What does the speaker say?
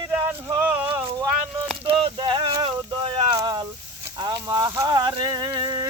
হও আনন্দ দেও দয়াল আমারে।